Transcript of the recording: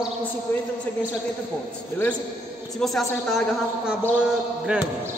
Com 50, você ganha 70 pontos, beleza? Se você acertar a garrafa com a bola grande,